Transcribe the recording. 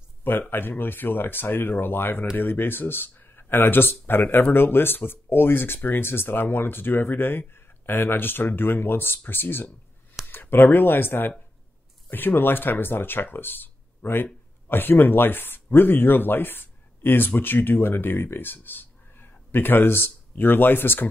But I didn't really feel that excited or alive on a daily basis. And I just had an Evernote list with all these experiences that I wanted to do every day. And I just started doing once per season. But I realized that a human lifetime is not a checklist, right? A human life, really your life, is what you do on a daily basis. Because your life is